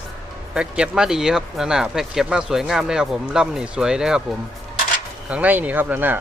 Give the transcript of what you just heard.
แพ็กเกจมาดีครับนั่นน่ะแพ็กเกจมาสวยงามเลยครับผมลำนี่สวยเลยครับผม ข้างในนี่ครับนั่นน่ะ